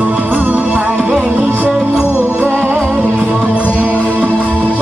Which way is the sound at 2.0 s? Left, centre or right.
Left.